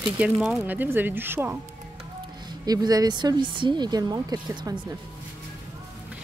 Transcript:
Également, regardez, vous avez du choix, hein. Et vous avez celui-ci également, 4,99.